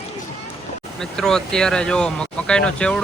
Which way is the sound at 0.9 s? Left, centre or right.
Centre.